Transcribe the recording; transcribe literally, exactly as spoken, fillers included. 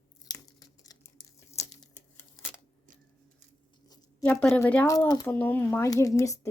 Я перевіряла, воно має вмістити.